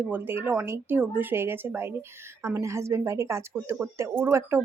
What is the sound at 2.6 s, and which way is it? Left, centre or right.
Speech, right.